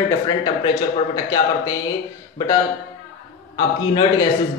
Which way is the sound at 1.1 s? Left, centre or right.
Centre.